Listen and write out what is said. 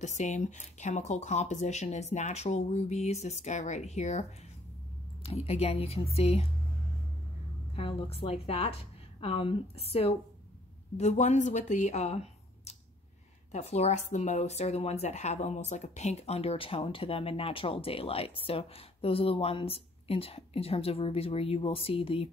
The same chemical composition as natural rubies. This guy right here, again, you can see, kind of looks like that. So the ones with the that fluoresce the most are the ones that have almost like a pink undertone to them in natural daylight. So those are the ones in terms of rubies where you will see the